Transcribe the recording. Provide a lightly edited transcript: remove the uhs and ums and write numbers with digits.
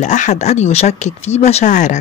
لأحد أن يشكك في مشاعرك.